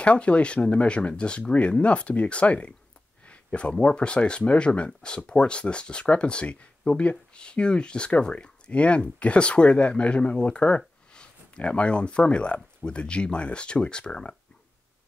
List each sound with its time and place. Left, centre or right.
0.0 s speech: centre